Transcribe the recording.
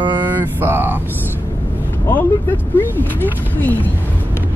Fast. Oh, look, that's pretty. It is pretty.